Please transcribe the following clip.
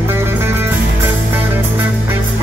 (no speech)